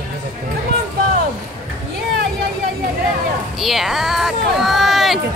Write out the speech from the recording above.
Come on, Bob. Yeah. Yeah, come on.